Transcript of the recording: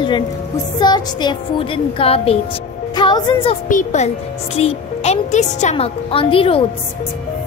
Children who search their food in garbage. Thousands of people sleep empty stomach on the roads.